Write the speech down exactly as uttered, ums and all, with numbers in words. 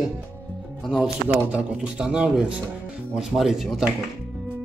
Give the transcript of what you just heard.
Она вот сюда вот так вот устанавливается. Вот смотрите, вот так вот.